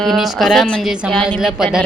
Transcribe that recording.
Finish करा, म्हणजे समजलं पदार्थ.